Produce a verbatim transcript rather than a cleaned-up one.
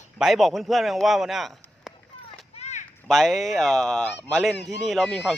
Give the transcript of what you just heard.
ไบร์ทบอกเพื่อนๆไหมว่าวันเนี้ย ไบร์ทเอ่อมาเล่นที่นี่แล้วมีความ